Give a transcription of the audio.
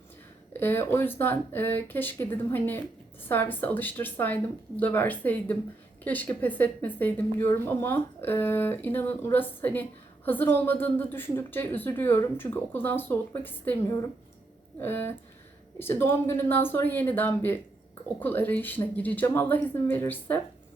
O yüzden keşke dedim hani servise alıştırsaydım da verseydim. Keşke pes etmeseydim diyorum ama inanın Uras hani hazır olmadığını da düşündükçe üzülüyorum. Çünkü okuldan soğutmak istemiyorum. İşte doğum gününden sonra yeniden bir okul arayışına gireceğim Allah izin verirse.